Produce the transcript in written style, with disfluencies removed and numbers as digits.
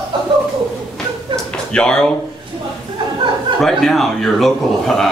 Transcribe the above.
Yarrow, right now your local